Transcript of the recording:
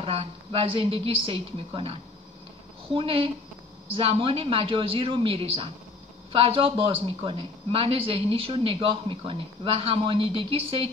و زندگی صید می‌کنن. خون زمان مجازی رو می‌ریزن. فضا باز می‌کنه، من ذهنیشو نگاه می‌کنه و همانیدگی صید.